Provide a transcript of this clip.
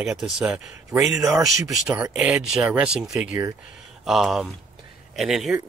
I got this Rated R Superstar Edge wrestling figure. And then here,